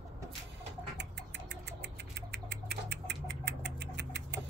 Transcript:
(no speech)